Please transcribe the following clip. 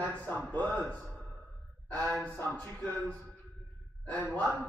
Had some birds and some chickens, and one